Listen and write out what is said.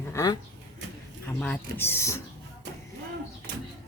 Ha? Kamatis.